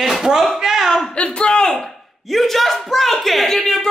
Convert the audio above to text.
It's broke now. It's broke! You just broke it! You give me a